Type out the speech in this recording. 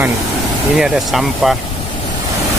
Ini ada sampah.